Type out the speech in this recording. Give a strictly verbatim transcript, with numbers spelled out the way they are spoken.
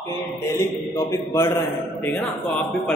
के daily topic बढ़ रहे हैं, ठीक है ना, तो आप भी।